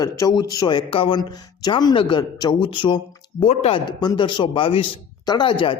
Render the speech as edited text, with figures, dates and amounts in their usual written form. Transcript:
1451, Jamnagar 1400, Botad 1522, Talaja.